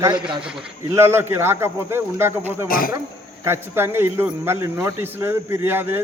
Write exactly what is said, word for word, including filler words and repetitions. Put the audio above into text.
ఇళ్లలోకి రాకపోతే, ఉండకపోతే మాత్రం ఖచ్చితంగా ఇల్లు మళ్ళీ నోటీస్ లేదు, ఫిర్యాదు లేదు.